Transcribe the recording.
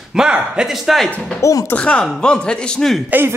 Maar het is tijd om te gaan, want het is nu, even